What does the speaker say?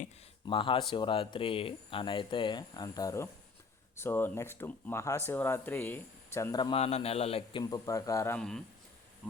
మహాశివరాత్రి అని అయితే అంటారు. సో నెక్స్ట్ మహాశివరాత్రి చంద్రమాన నెల లెక్కింపు ప్రకారం.